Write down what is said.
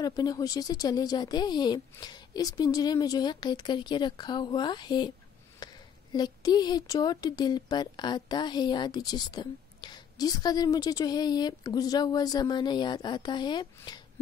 और अपने खुशी से चले जाते हैं। इस पिंजरे में जो है कैद करके रखा हुआ है। लगती है चोट दिल पर आता है याद जिस दम, जिस कदर मुझे जो है ये गुजरा हुआ ज़माना याद आता है।